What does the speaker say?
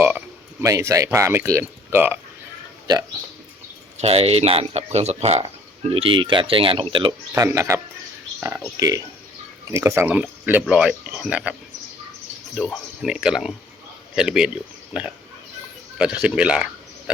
ไม่ใส่ผ้าไม่เกิน ก็ จะ ใช้นานครับเครื่องซักผ้าอยู่ที่การใช้งานของแต่ละท่านนะครับ โอเค นี่ก็สั่งน้ำหนักเรียบร้อยนะครับ ดูนี่กำลัง calibrate อยู่นะครับ ก็จะขึ้นเวลา